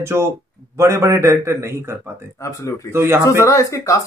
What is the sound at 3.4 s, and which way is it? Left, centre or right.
Speech, left.